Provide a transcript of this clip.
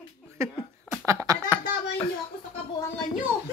Nadadamay niyo ako sa kabuangan niyo.